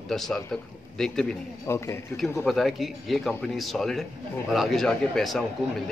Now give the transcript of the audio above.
10 साल तक देखते भी नहीं, क्योंकि उनको पता है कि ये कंपनी सॉलिड है और आगे जाके पैसा उनको मिलने।